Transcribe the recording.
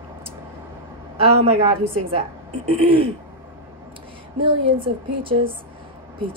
Oh my God, who sings that? Millions of peaches.